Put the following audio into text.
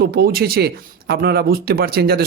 পৌঁছেছে আপনারা বুঝতে পারছেন, যাতে।